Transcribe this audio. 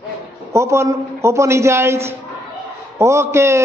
Open, open his eyes. Okay.